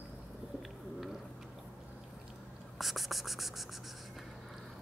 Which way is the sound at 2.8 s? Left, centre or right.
Centre.